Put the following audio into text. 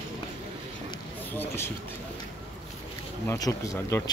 Suzuki Swift. Bunlar çok güzel. 4.